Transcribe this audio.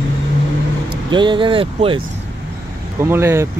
Yo llegué después. ¿Cómo les explico?